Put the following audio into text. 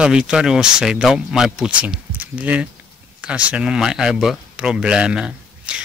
Viitoare o să-i dau mai puțin, ca să nu mai aibă probleme.